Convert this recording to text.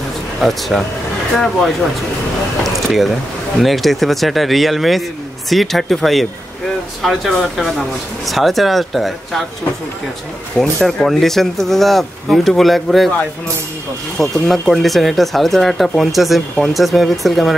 আচ্ছা। এটা বয়স আছে। ঠিক আছে, নেক্সট দেখতে পাচ্ছি একটা রিয়েলমি C35। 4,500 টাকা দাম আছে। 4,500 টাকায়। 4/64 আছে। ফোনটার কন্ডিশন তো দাদা বিউটিফুল, একবারে আইফোনের মতন কপি। খতরনাক কন্ডিশন। এটা 4,500 টাকা, 50 মেগাপিক্সেল ক্যামেরা।